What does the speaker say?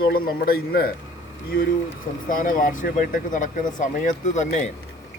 നമ്മുടെ ഇന്ന് ഈ ഒരു സംസ്ഥാന വാർഷിക ബൈഠക്ക് നടക്കുന്ന സമയത്ത് തന്നെ.